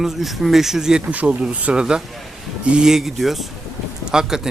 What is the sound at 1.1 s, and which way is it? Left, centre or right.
Speech, right.